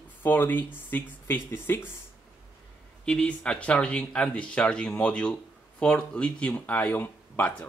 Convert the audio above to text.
4656. It is a charging and discharging module for lithium-ion battery.